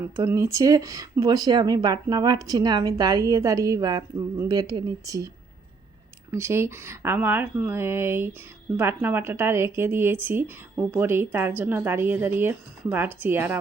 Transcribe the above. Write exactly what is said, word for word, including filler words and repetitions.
তো নিচে বসে আমি বাটনা বাটছি না, আমি দাঁড়িয়ে দাঁড়িয়ে বেটে নিচ্ছি। সেই আমার এই বাটনা বাটাটা রেখে দিয়েছি উপরেই, তার জন্য দাঁড়িয়ে দাঁড়িয়ে বাটছি। আর।